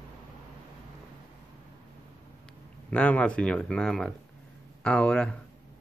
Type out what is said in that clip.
Nada más, señores, nada más. Ahora.